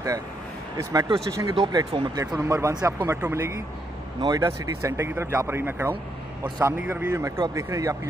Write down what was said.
है। इस metro station के दो प्लेटफॉर्म है। प्लेटफॉर्म नंबर 1 से आपको मेट्रो मिलेगी नोएडा सिटी सेंटर की तरफ, जहाँ पर ही मैं खड़ा हूँ, और सामने की तरफ ये जो मेट्रो आप देख रहे हैं ये आपकी।